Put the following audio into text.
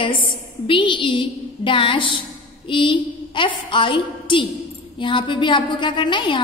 S B E dash E F I T. यहाँ पे भी आपको क्या करना है, यहाँ।